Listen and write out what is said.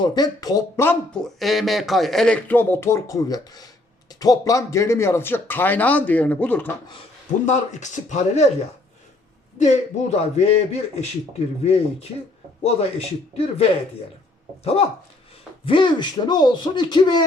Ben toplam bu EMK, elektromotor kuvvet. Toplam gerilim yaratacak kaynağın değerini bulurken bunlar ikisi paralel ya. De burada V1 eşittir V2, o da eşittir V diyelim. Tamam. V3'te ne olsun? 2V.